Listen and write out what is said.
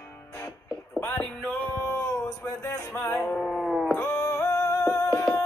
Nobody knows where this might go.